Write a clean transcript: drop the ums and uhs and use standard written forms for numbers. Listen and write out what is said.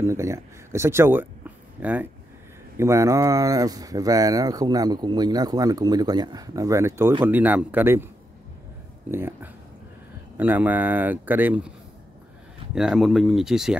Cả nhà, cái sách trâu ấy. Đấy. Nhưng mà nó phải về nó không làm được cùng mình, nó không ăn được cùng mình được cả nhà. Nó về nó tối còn đi làm ca đêm. Nó làm ca đêm. Thì là một mình chia sẻ.